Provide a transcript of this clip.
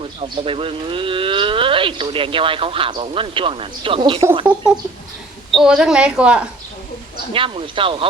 มื้อเช้าเขาไปเบิ่งเอ้ยตัวแดงแกไว้เขาหาบเอาเงินช่วงนั้นช่วง7งวด โอ้จังไหนก็ ยามมื้อเช้าเขา